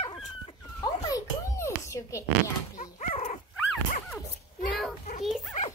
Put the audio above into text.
Oh my goodness, you're getting yappy. No, he's.